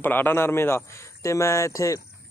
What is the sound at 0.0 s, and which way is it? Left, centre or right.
Speech, left.